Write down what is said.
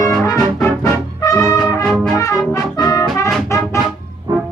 (no speech)